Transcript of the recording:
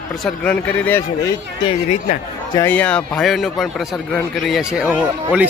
પ્રસાદ ગ્રહણ કરી રહ્યા છે ને એ તે રીતના જે અહીંયા ભાઈઓનું પણ પ્રસાદ ગ્રહણ કરી રહ્યા છે ઓલી.